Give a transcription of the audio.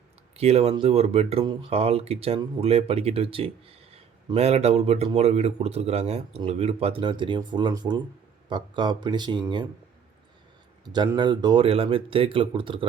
கீழே வந்து ஒரு bedroom, hall, kitchen, உள்ளே படிக்கட்டு வச்சு மேலே டபுள் பெட்ரூமோட வீடு கொடுத்துருக்குறாங்க. உங்களுக்கு வீடு பார்த்தீங்கன்னா தெரியும், full and full பக்கா ஃபினிஷிங்க. ஜன்னல், டோர் எல்லாமே தேக்கில் கொடுத்துருக்குறாங்க.